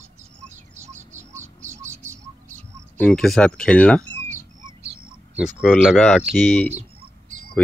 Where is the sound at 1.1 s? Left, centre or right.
Centre.